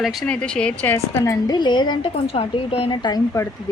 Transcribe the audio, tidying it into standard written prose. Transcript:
Collection అయితే share చేస్తానండి. లేదంటే కొంచెం అటు ఇటు అయినా టైం పడుతుంది.